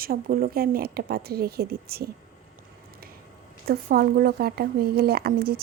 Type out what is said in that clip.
সবগুলোকে আমি একটা পাত্রে রেখে দিচ্ছি। তো ফলগুলো কাটা হয়ে গেলে আমি যে